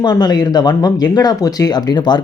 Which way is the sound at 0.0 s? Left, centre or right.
Left.